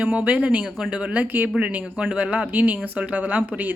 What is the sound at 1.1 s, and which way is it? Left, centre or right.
Speech, right.